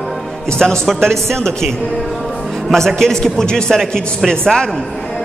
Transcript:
Está nos fortalecendo aqui. Mas aqueles que podiam estar aqui desprezaram.